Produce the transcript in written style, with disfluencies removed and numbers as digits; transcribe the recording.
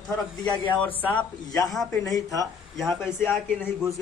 रख दिया गया और सांप यहाँ पे नहीं था, यहाँ पे ऐसे आके नहीं घुस।